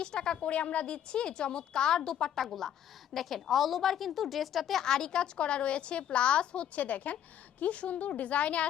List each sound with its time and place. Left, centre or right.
0.0 s a woman's voice: left
0.9 s a woman's voice: left
2.3 s a woman's voice: centre
4.8 s a woman's voice: left
6.7 s a woman's voice: left